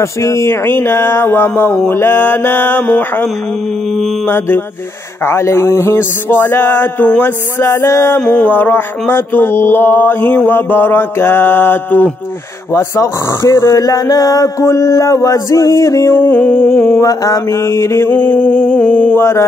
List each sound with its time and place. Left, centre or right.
0.0 s mantra: left
4.3 s mantra: left
7.6 s speech: left
8.4 s mantra: left
12.7 s speech: left
13.7 s music: left
14.7 s a sound: left
16.1 s mantra: left
17.0 s mantra: left